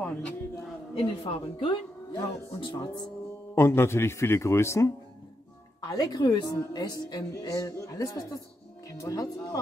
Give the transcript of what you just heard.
In den Farben Grün, Blau und Schwarz. Und natürlich viele Größen. Alle Größen, S, M, L, alles, was das Camperherz braucht.